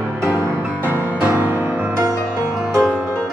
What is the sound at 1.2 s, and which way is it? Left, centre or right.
Music, right.